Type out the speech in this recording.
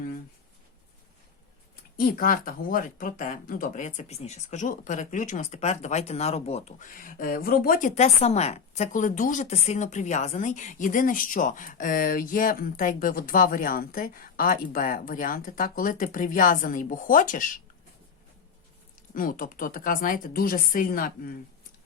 І карта говорить про те, ну добре, я це пізніше скажу, переключимось тепер давайте на роботу. В роботі те саме, це коли дуже ти сильно прив'язаний. Єдине, що є так якби от два варіанти, А і Б варіанти, так, коли ти прив'язаний, бо хочеш, ну, тобто така, знаєте, дуже сильна.